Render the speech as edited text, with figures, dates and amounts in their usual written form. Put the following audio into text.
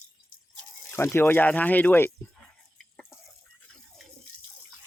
คอนทิโอยาทาให้ด้วย